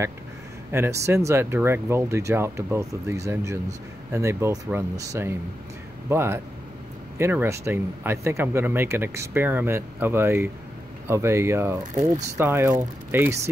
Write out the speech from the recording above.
And it sends that direct voltage out to both of these engines, and they both run the same. But interesting, I think I'm going to make an experiment of a old style AC.